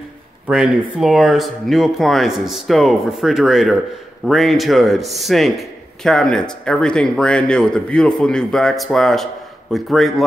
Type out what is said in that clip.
Brand new floors, new appliances, stove, refrigerator, range hood, sink, cabinets, everything brand new with a beautiful new backsplash with great